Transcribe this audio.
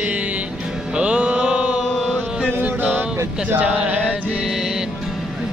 ओ दिल तो कच्चा है जी।